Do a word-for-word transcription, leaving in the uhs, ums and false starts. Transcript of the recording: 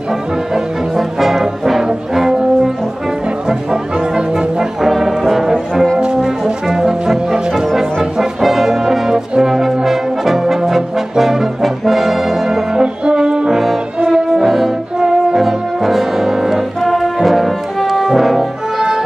(no speech)